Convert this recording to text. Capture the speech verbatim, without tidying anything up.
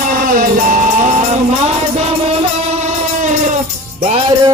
మార్గములో.